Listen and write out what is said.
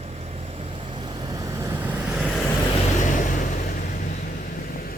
(no speech)